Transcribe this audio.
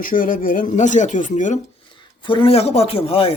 Şöyle böyle. Nasıl yatıyorsun diyorum. Fırını yakıp atıyorum. Hayır.